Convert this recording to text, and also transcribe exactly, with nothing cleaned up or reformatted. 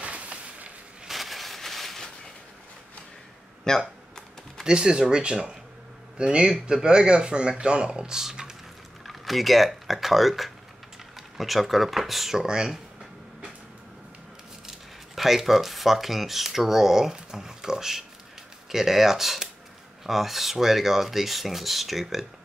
Now, this is original. The new, the burger from McDonald's, you get a Coke, which I've got to put the straw in. Paper fucking straw. Oh my gosh. Get out. Oh, I swear to God, these things are stupid.